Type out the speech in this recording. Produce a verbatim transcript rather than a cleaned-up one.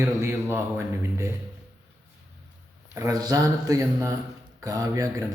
റളിയല്ലാഹു അൻഹുവിന്റെ റസാനത്ത് എന്ന കാവ്യഗ്രന്ഥ.